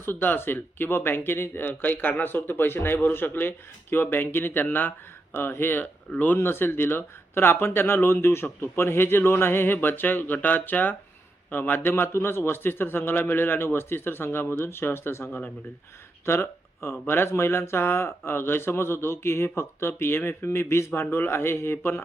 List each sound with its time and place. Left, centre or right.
0.0 s speech: left
6.4 s speech: left
16.2 s speech: left